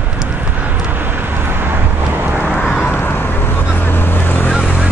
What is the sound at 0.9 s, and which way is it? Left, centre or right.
Vehicle, right.